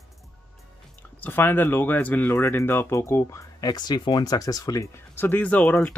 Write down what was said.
So finally the logo has been loaded in the Poco X3 phone successfully. So this is the overall